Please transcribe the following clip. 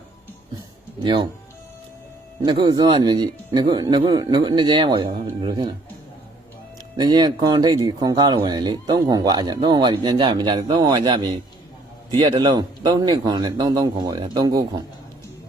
ညုံနှစ်ခုစွန်းရတယ်ကြည့်နှစ်ခုနှစ်ခုနှစ်ခုနှစ်ကျင်းရပါရောဘယ်လိုဖြစ်လဲနှစ်ကျင်းခွန်ထိတ်ဒီခွန်ကားလို့ဝင်တယ်လေ၃ခွန်กว่าအကြ၃ခွန်กว่าဒီပြန်ကြရမကြတယ်၃ခွန်กว่าကြပြီဒီကတစ်လုံး3နှစ်ခွန်နဲ့3 3ခွန်ပေါ့ဗျာ3 9ခွန်။